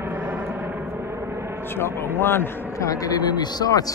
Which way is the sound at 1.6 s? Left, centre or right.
Centre.